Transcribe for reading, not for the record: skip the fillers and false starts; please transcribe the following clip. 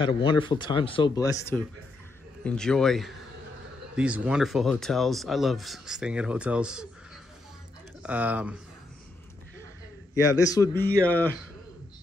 Had a wonderful time. So blessed to enjoy these wonderful hotels. I love staying at hotels. Yeah, this would be